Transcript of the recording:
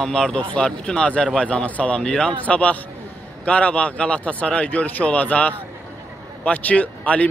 Salamlar dostlar, bütün Azərbaycana salamlayıram. Sabah Qarabağ Qalatasaray görüşü olacaq. Bakı.